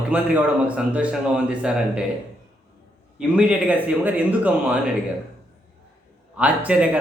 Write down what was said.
ముఖ్యమంత్రి కావడం మాకు సంతోషంగా ఉంది సార్ అంటే ఇమ్మీడియట్గా సీఎం గారు ఎందుకమ్మా అని అడిగారు. ఆశ్చర్యకర.